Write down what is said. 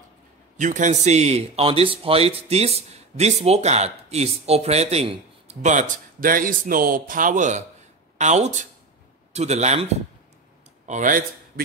You can see on this point, this Voltguard is operating, but there is no power out to the lamp. All right.